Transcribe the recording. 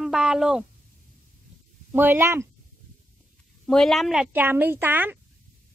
3 luôn. 15. 15 là Trà My 8.